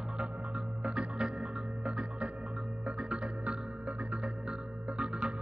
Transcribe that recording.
(no speech)